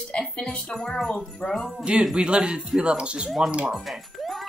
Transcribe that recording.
I finished the world, bro. Dude, we literally did 3 levels. Just one more, okay?